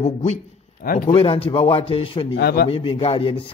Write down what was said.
Bugwi okubeera nti bawa attention omuyimbi nga Alien.